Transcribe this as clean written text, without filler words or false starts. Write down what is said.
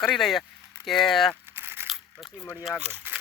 કરી લઈએ કે પછી મળીએ આગળ.